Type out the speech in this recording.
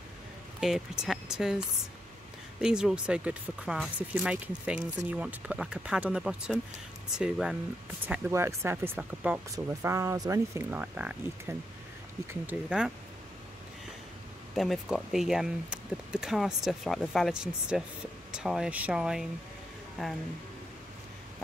Ear protectors. These are also good for crafts if you're making things and you want to put like a pad on the bottom to protect the work surface, like a box or a vase or anything like that. You can do that. Then we've got the car stuff, like the valeting stuff, tyre shine,